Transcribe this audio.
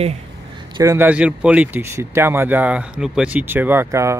Cerând azil politic și teama de a nu păți ceva ca